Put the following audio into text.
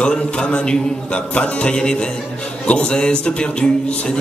Donne pas Manu, va pas tailler les veines, gonzesse de perdu, c'est.